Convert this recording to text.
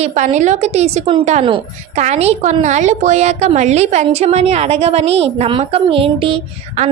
పనిలోకి తీసుకుంటాను. కానీ కొన్నాళ్ళు పోయాక మళ్ళీ పెంచమని అడగవని నమ్మకం ఏంటి?